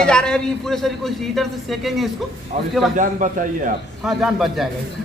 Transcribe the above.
जा रहे हैं अभी पूरे शरीर को हीटर से सेकेंगे इसको और इसका जान बचाइए आप। हाँ, जान बच जाएगा।